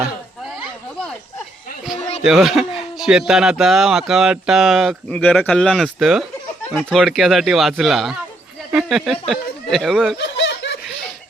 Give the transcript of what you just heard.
तेव्हा श्वेतान आता माका वाटता गर खाल्ला नसतं, पण थोडक्यासाठी वाचला. हे बघ.